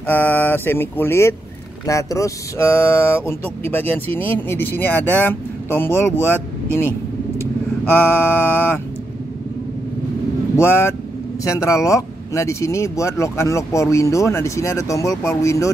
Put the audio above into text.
semi kulit. Nah, terus untuk di bagian sini, nih di sini ada tombol buat ini, buat central lock. Nah, di sini buat lock unlock power window. Nah, di sini ada tombol power window.